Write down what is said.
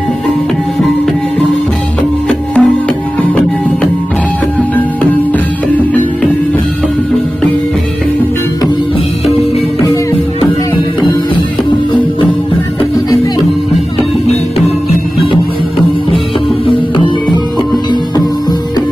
(no speech)